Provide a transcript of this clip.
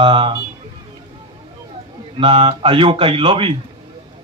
Na ayũka Ilovi.